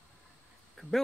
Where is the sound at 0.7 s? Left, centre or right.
Centre.